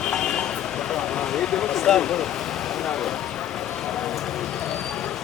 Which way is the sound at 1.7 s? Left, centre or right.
Centre.